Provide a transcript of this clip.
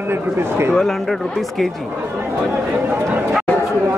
Rupees kg. 1200 rupees kg.